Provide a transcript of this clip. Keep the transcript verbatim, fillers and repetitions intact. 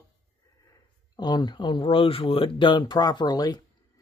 on, on rosewood done properly.